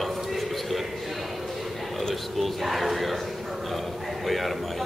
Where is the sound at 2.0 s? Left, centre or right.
Centre.